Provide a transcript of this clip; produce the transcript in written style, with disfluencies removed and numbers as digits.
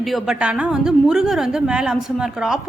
But ஆனால் வந்து முருகர் வந்து மேலே அம்சமாக இருக்கிற.